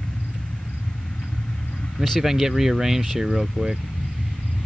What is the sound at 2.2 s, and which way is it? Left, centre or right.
Speech, centre.